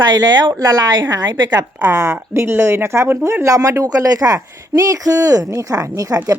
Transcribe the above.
ส่แล้วละลายหายไปกับ ดินเลยนะคะ เพื่อนๆเรามาดูกันเลยค่ะ นี่คือนี่ค่ะนี่ค่ะจะ